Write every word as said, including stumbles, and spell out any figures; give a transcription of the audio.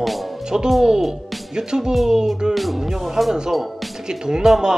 어, 저도 유튜브를 운영을 하면서 특히 동남아